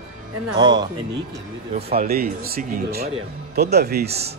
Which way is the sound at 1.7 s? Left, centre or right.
Right.